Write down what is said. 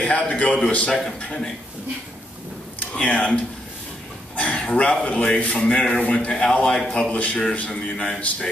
Had to go to a second printing. And rapidly from there went to Allied Publishers in the United States.